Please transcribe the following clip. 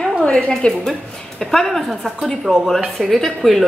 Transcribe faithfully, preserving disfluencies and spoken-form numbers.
Vedete anche pupi. E poi abbiamo messo un sacco di provola, il segreto è quello.